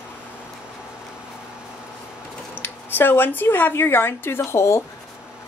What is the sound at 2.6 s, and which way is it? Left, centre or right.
Speech, left.